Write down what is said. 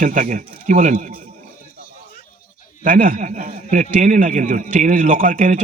তাকে কি বলেন, তাই না? ট্রেনে না, কিন্তু ট্রেনে, লোকাল ট্রেনে।